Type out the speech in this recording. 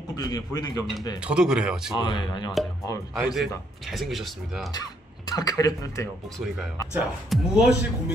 중에 보이는 게 없는데. 저도 그래요 지금. 아, 예, 안녕하세요. 아니 근데 반갑습니다. 잘생기셨습니다. 다 가렸는데요. 목소리가요. 자, 무엇이 고민?